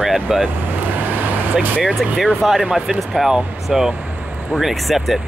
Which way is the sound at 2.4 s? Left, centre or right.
Centre.